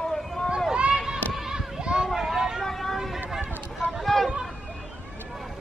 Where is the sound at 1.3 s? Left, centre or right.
Centre.